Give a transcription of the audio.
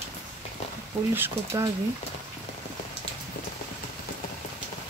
Πολύ σκοτάδι.